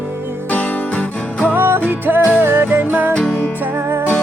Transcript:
ขอให้เธอได้มั่นใจ